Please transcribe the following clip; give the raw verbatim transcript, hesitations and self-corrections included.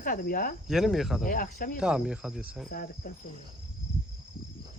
Yıkadım ya. Yeni mi yıkadın? E, akşam yıkadım. Tamam, yıkadıysan. Sadıktan sonra.